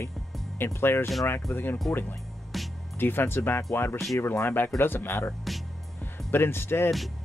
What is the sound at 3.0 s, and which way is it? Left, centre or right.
Speech, left.